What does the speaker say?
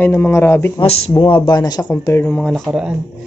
Ng mga rabbit, mas bumaba na siya compare ng mga nakaraan.